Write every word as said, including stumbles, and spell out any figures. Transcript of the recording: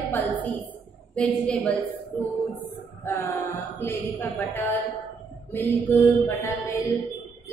Pulses, vegetables, fruits, uh, clarify butter, milk, buttermilk.